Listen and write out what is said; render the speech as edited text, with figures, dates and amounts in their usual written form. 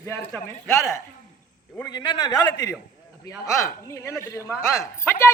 வேற சாமி. வேற உனக்கு என்னென்ன வேலை தெரியும்? அப்படியா? ஆ. நீ என்ன தெரியுமா? ஆ. பச்சை.